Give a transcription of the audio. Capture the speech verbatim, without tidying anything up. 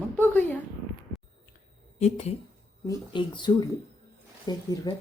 मग बघूया. इथे मी एक जोडी या हिरव्या.